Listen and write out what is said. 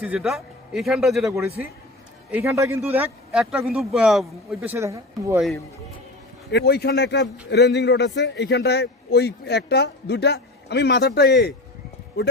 যেটা এইখানটা যেটা করেছি, এইখানটা কিন্তু দেখ একটা কিন্তু ওই পেশে দেখা, ওইখানে একটা রেঞ্জিং রোড আছে, এইখানটায় ওই একটা দুইটা, আমি মাথারটা ওটা।